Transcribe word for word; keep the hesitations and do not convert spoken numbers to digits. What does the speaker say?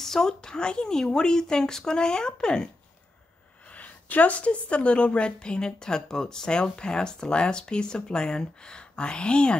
So tiny, what do you think's going to happen? Just as the little red-painted tugboat sailed past the last piece of land, a hand